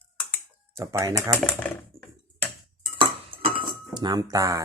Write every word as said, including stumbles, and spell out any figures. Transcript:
ต่อไปนะครับ น้ำตาล